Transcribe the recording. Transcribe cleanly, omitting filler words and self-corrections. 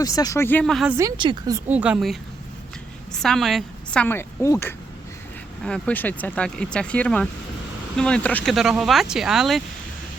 Що є магазинчик з угами. Саме УГ пишеться так, і ця фірма. Ну, вони трошки дороговаті, але.